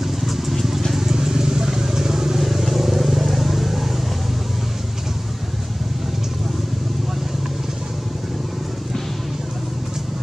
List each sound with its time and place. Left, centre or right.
0.0 s vehicle: centre
0.9 s vehicle: centre
2.4 s vehicle: centre